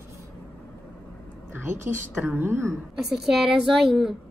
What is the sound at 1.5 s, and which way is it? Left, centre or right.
A woman's voice, right.